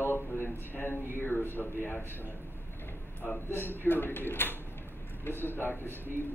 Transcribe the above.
Within 10 years of the accident. This is peer review. This is Dr. Steve